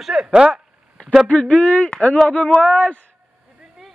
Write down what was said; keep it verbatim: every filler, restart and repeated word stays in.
Ah, t'as plus de billes, un noir de moisse.